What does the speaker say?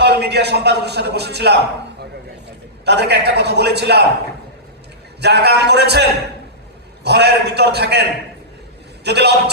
Media সম্পাদকের সাথে বসেছিলাম, তাদেরকে একটা কথা বলেছিলাম, যা কাম করেছেন ঘরের ভিতর থাকেন, যদি লজ্জা।